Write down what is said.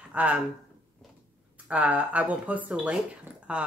I will post a link.